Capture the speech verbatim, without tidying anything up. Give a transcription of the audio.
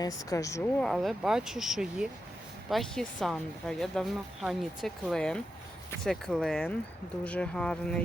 Скажу, але бачу, що є пахісандра. Я давно. А, ні, це клен. Це клен дуже гарний.